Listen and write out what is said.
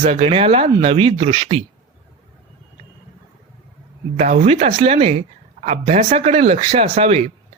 जगण्याला नवी दृष्टी. दहावीत असल्याने अभ्यासाकडे लक्ष असावे.